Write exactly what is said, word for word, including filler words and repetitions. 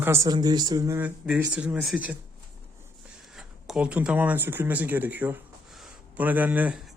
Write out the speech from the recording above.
Makasların değiştirilme, değiştirilmesi için koltuğun tamamen sökülmesi gerekiyor. Bu nedenle.